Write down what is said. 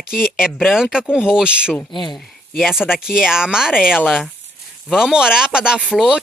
Aqui é branca com roxo. É. E essa daqui é a amarela. Vamos orar pra dar flor.